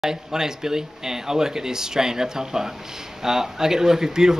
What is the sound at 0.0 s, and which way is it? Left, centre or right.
Speech, centre.